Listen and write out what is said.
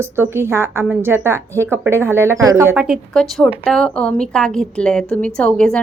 सुचतो की ह्या म्हणजे आता हे कपडे घालायला काढूया. कपाट इतकं छोटं मी का घेतलंय? तुम्ही चौघेजण.